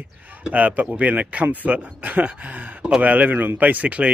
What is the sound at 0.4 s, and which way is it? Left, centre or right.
Speech, right.